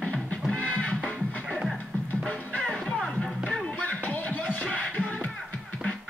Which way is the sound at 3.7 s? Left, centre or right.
Left.